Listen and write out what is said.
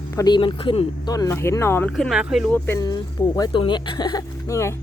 พอดีมันขึ้นต้นเห็นหน่อมันขึ้นมาค่อยรู้ว่าเป็นปลูกไว้ตรงนี้ นี่ไง